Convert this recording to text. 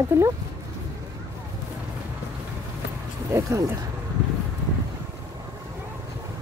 ଦେଖନ୍ତୁ।